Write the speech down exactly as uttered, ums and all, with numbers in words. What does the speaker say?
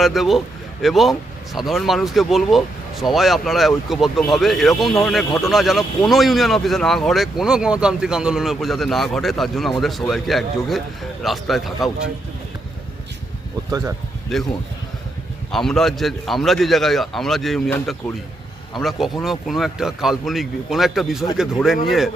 দেব এবং সাধারণ মানুষকে বলবো, সবাই আপনারা ঐক্যবদ্ধভাবে এরকম ধরনের ঘটনা যেন কোনো ইউনিয়ন অফিসে না ঘটে, কোনো গণতান্ত্রিক আন্দোলনের উপর যাতে না ঘটে, তার জন্য আমাদের সবাইকে একযোগে রাস্তায় থাকা উচিত। অত্যাচার। দেখুন, আমরা যে আমরা যে জায়গায় আমরা যে ইউনিয়নটা করি, আমরা কখনো কোনো একটা কাল্পনিক বি- কোনো একটা বিষয়কে ধরে নিয়ে।